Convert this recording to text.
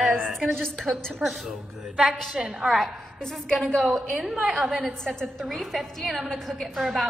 It's gonna just cook to perfection. So good. All right, this is gonna go in my oven. It's set to 350 and I'm gonna cook it for about